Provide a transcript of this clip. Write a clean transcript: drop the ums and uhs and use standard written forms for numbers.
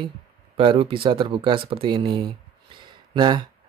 baru bisa terbuka seperti ini. Nah,